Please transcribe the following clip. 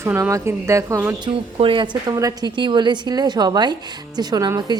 সোনামা কিন্তু দেখো আমার চুপ করে আছে। তোমরা ঠিকই বলেছিলে সবাই যে সোনামাকে।